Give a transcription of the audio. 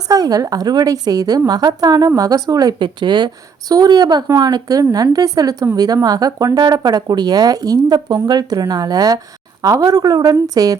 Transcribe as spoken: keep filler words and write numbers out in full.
விவசாயிகள் அறுவடை செய்து மகத்தான மகசூலை பெற்று சூரிய பகவானுக்கு நன்றி செலுத்தும் விதமாக கொண்டாடப்படக்கூடிய இந்த பொங்கல் திருநாளை அவர்களுடன் சேர்ந்து.